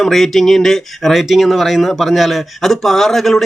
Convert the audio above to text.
rating എന്ന് പറഞ്ഞാൽ അത് പാറകളുടെ